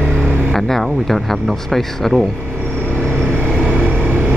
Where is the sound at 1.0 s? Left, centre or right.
Centre.